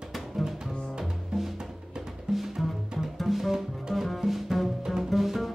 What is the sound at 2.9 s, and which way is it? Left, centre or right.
Double bass, centre.